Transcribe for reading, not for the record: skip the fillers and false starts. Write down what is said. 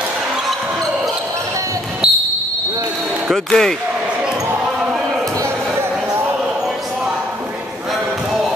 Good D.